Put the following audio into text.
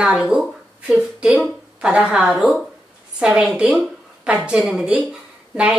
4, 15 16, 17 18, 19.